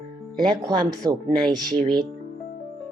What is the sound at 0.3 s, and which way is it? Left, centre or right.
Speech, centre.